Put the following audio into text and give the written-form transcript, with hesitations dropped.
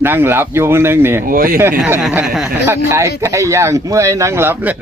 นั่งหลับอยู่มื้อนึงนี่ โอ้ย ขายไก่ย่างเมื่อยนั่งหลับเลย